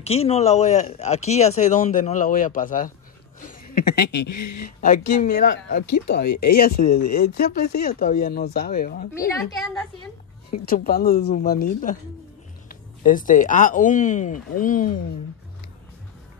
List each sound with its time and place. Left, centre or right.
0.0 s speech: centre
4.3 s speech: left
4.8 s speech: left
6.2 s speech: left
7.2 s speech: left
10.5 s speech: left